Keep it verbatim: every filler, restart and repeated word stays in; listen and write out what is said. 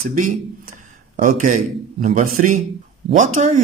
B. Okay, number three. What are